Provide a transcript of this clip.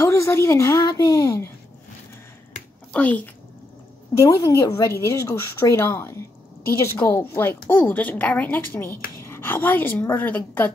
How does that even happen? Like, they don't even get ready. They just go straight on. They just go like, ooh, there's a guy right next to me. How about I just murder the gut?